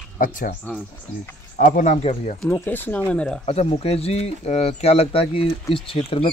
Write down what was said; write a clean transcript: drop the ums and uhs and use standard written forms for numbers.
अच्छा। हाँ। जी, आपका नाम क्या भैया? मुकेश नाम है मेरा। अच्छा मुकेश जी, क्या लगता है कि इस क्षेत्र में